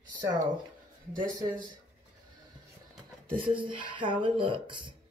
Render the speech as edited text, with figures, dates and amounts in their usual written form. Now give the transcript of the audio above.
So this is how it looks.